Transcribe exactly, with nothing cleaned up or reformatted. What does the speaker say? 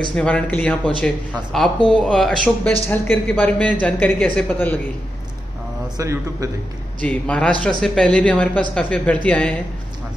इस निवारण के लिए यहाँ पहुँचे। हाँ सर। आपको अ, अशोक best health care के बारे में जानकारी कैसे पता लगी? आ, सर, यूट्यूब पे देख के। जी, महाराष्ट्र से पहले भी हमारे पास काफ़ी अभ्यर्थी आए हैं। हाँ।